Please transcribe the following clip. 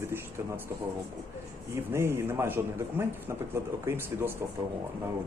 2014 року. І в неї немає жодних документів, наприклад, окрім свідоцтва про народження.